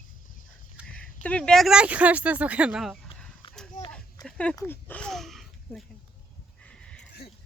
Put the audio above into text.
তুমি ব্যাগ রাইখা আসতেছো কেন? দেখেন।